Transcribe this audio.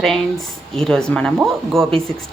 Friends, ఈరోజు మనము గోబీ 60.